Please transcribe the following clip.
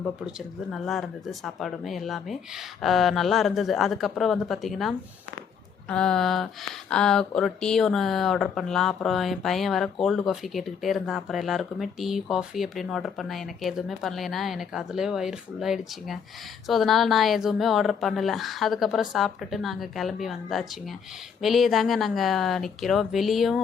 ரொம்ப பிடிச்சிருந்தது, நல்லா இருந்தது. சாப்பாடுமே எல்லாமே நல்லா இருந்தது. அதுக்கப்புறம் வந்து பார்த்திங்கன்னா ஒரு டீ ஒன்று ஆர்டர் பண்ணலாம். அப்புறம் என் பையன் வேறு கோல்டு காஃபி கேட்டுக்கிட்டே இருந்தான். அப்புறம் எல்லாருக்குமே டீ காஃபி அப்படின்னு ஆர்டர் பண்ணேன். எனக்கு எதுவுமே பண்ணல, ஏன்னா எனக்கு அதிலே வயிறு ஃபுல்லாகிடுச்சிங்க. ஸோ அதனால் நான் எதுவுமே ஆர்டர் பண்ணலை. அதுக்கப்புறம் சாப்பிட்டுட்டு நாங்கள் கிளம்பி வந்தாச்சுங்க. வெளியே தாங்க நாங்கள் நிற்கிறோம். வெளியும்.